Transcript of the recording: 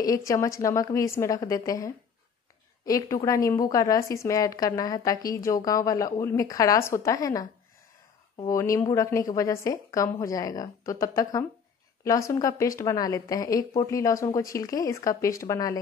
1 चम्मच नमक भी इसमें रख देते हैं। एक टुकड़ा नींबू का रस इसमें ऐड करना है ताकि जो गांव वाला ओल में खराश होता है ना, वो नींबू रखने की वजह से कम हो जाएगा। तो तब तक हम लहसुन का पेस्ट बना लेते हैं। एक पोटली लहसुन को छील के इसका पेस्ट बना लेंगे।